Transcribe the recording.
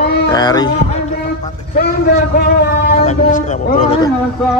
Keri. Lagi mesti apa boleh.